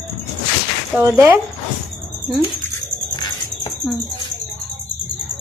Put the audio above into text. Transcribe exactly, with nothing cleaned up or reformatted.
So, de? Hmm? Hmm.